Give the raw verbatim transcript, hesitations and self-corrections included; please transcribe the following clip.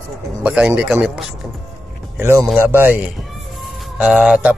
Baka hindi kami pasukin. Hello mga abay. Ah, tapos.